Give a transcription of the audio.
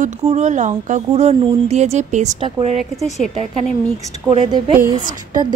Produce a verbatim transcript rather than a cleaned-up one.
হলুদ গুঁড়ো, লঙ্কা গুঁড়ো, নুন দিয়ে যে পেস্টটা করে রেখেছে সেটা এখানে মিক্সড করে দেবে। পেস্টটা।